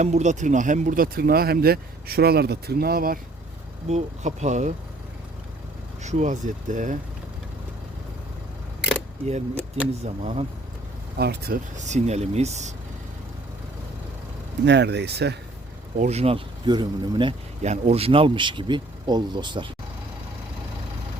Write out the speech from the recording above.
Hem burada tırnağı, hem burada tırnağı, hem de şuralarda tırnağı var. Bu kapağı şu vaziyette yerine ittiğiniz zaman artık sinyalimiz neredeyse orijinal görünümüne, yani orijinalmış gibi oldu dostlar.